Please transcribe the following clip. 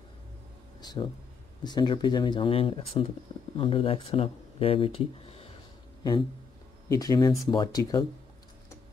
So the center prism is hung under the action of gravity and it remains vertical.